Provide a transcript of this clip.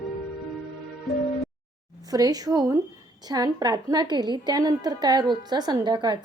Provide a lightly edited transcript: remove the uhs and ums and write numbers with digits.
Fresh होऊन छान प्रार्थना केली. त्यानंतर काय, रोजचा संध्याकाळचा.